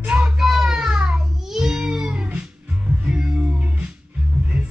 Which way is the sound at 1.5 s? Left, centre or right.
Centre.